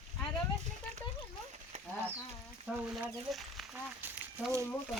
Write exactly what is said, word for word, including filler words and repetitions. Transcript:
આ રમેશ ની કરતા છે ને? હા. હા. સૌ લાગે છે. હા. સૌ મોટો.